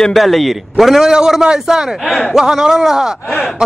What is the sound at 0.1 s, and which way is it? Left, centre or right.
A man's voice, centre.